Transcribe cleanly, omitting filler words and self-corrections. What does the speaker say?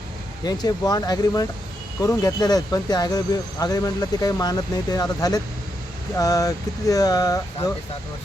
यांचे bond agreement करून घेतलेले आहेत, पण ते ॲग्रीमेंटला ते काही मानत नाही. ते आता झालेत किती?